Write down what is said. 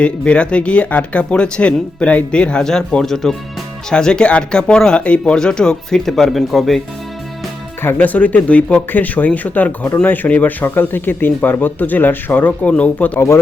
বেড়াতে গিয়ে আটকা পড়েছেন প্রায় ১৫০০ পর্যটক। সাজেকে আটকা পড়া এই পর্যটক ফিরতে পারবেন কবে? খাগড়াছড়িতে দুই পক্ষের সহিংসতার ঘটনায় শনিবার সকাল থেকে তিন পার্বত্য জেলার সড়ক ও নৌপথ অবরোধ।